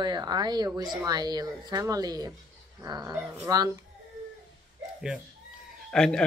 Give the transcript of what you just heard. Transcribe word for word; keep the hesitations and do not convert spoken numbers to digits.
I, with my family, uh, run. Yeah. And.